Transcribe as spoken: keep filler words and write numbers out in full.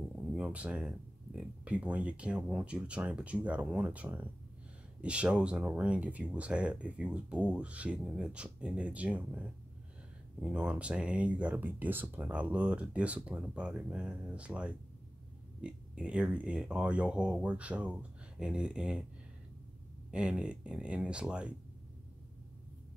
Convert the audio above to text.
You know what I'm saying? People in your camp want you to train, but you gotta wanna train. It shows in the ring if you was had if you was bullshitting in that in that gym, man. You know what I'm saying? And you gotta be disciplined. I love the discipline about it, man. It's like in every in all your hard work shows, and it and and it and, and it's like.